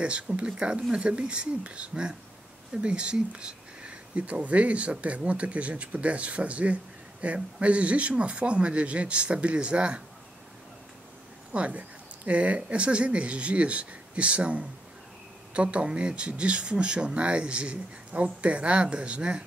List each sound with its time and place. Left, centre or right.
0.0 s speech: right
11.5 s speech: right